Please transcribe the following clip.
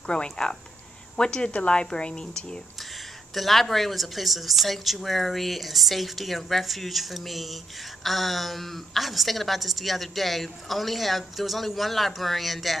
Growing up, what did the library mean to you? The library was a place of sanctuary and safety and refuge for me. I was thinking about this the other day. There was only one librarian that